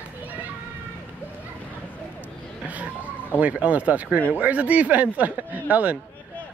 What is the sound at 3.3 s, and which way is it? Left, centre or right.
Speech, right.